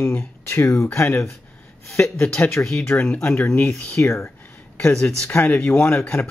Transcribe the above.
To kind of fit the tetrahedron underneath here, because it's kind of, you want to kind of